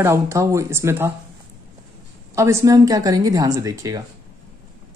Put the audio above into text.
Doubt था वो इसमें था। अब इसमें हम क्या करेंगे, ध्यान से देखिएगा।